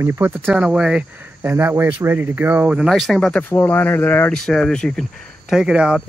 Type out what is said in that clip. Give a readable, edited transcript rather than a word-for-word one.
When you put the tent away, and that way it's ready to go. The nice thing about that FloorLiner that I already said is you can take it out